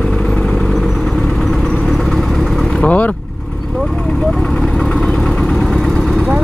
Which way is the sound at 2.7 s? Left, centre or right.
Left.